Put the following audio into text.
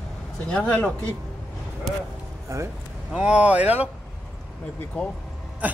Señálalo aquí. A ver. No, míralo. Me picó.